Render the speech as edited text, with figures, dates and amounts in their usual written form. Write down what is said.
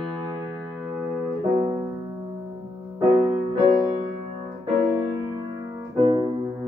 (no speech)